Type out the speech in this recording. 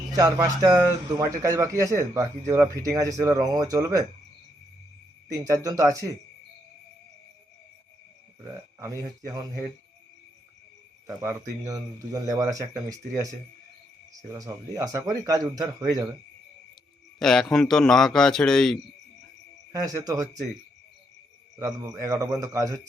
চার পাঁচটা দু মাটির কাজ বাকি আছে, বাকি যেগুলো ফিটিং আছে সেগুলো রঙও চলবে। তিন চারজন তো আছি। এবারে আমি হচ্ছি এখন হেড, তারপর আরও তিনজন, দুজন লেবার আছে, একটা মিস্ত্রি আছে। সেগুলো সব নিয়ে আশা করি কাজ উদ্ধার হয়ে যাবে। এখন তো নাকা ছেড়ে এই। হ্যাঁ, সে তো হচ্ছেই, রাত 11টা পর্যন্ত কাজ হচ্ছে।